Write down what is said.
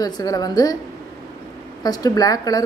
வச்சதில் வந்து first Black colour.